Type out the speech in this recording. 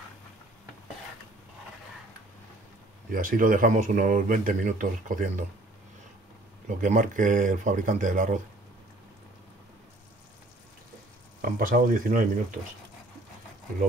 Y así lo dejamos unos 20 minutos cociendo, lo que marque el fabricante del arroz. Han pasado 19 minutos. Lo